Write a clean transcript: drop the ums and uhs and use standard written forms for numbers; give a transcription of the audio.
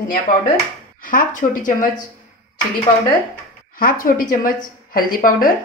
धनिया powder, half छोटी चम्मच chilli powder, half छोटी चम्मच हल्दी पाउडर।